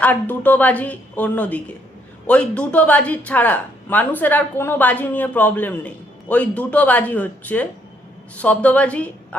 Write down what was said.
আর দুটো বাজি অন্যদিকে। ওই দুটো বাজি ছাড়া মানুষের আর কোনো বাজি নিয়ে প্রবলেম নেই। ওই দুটো বাজি হচ্ছে শব্দবাজি।